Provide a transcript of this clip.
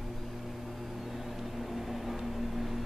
(no speech)